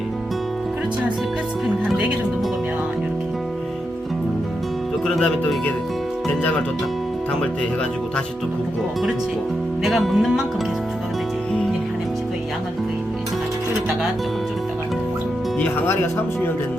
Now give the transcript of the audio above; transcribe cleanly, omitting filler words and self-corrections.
그렇지. 한 페스펜 한 4개 정도 먹으면 이렇게. 또 그런 다음에 또 이게 된장을 또 담을 때 해가지고 다시 또 붓고. 그렇지. 붓고. 내가 먹는 만큼 계속 추가가 되지. 한 번씩 거의 양은 거의 일정하게 줄였다가 조금 줄였다가. 이 항아리가 30년 됐나?